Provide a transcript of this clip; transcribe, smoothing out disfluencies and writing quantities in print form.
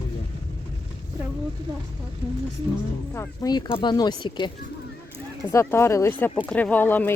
Треба було туди стати. Не знаю. Так, мої кабаносики затарилися покривалами.